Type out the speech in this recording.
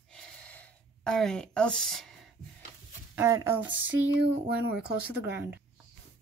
Alright, I'll see you when we're close to the ground.